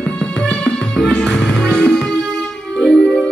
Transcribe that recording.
(no speech)